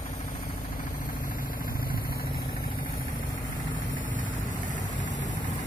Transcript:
(no speech)